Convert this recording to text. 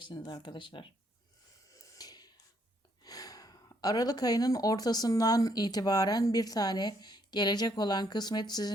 Arkadaşlar. Aralık ayının ortasından itibaren bir tane gelecek olan kısmet sizin.